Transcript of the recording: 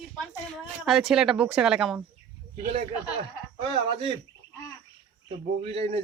আরে ছেলেটা বকছে গেলে কেমন। কি বলে রাজীব তো বগিটা।